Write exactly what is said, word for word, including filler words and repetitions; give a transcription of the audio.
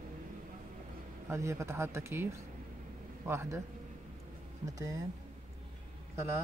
هذه هي فتحات تكييف، واحدة، اثنتين، ثلاث.